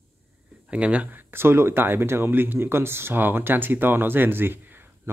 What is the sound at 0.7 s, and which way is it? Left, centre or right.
Speech, centre.